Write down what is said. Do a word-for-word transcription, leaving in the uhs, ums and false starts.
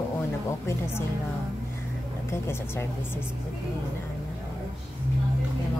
Oo, nag-open na sila. Kay kay sa services po ni na ana.